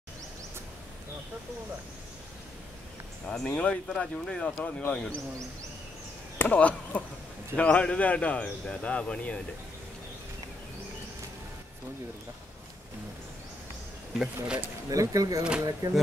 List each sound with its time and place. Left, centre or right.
3.3 s speech: centre
6.3 s speech: left
14.1 s speech: centre
14.9 s speech: right